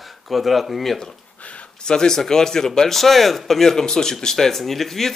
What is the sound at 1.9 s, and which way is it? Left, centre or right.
Speech, left.